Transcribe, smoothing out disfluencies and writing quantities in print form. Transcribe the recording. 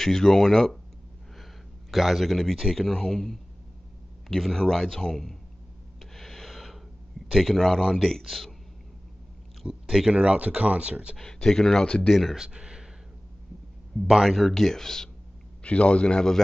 She's growing up, guys are going to be taking her home, giving her rides home, taking her out on dates, taking her out to concerts, taking her out to dinners, buying her gifts. She's always going to have a